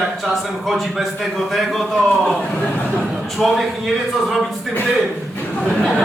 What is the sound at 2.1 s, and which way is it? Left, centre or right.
Speech, centre.